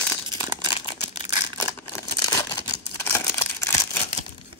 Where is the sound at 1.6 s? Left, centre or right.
Centre.